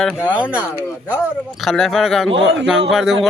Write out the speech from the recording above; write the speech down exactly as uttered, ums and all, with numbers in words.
খালেফার গাং গাংফার।